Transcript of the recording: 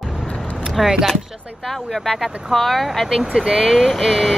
All right guys, just like that, we are back at the car. I think today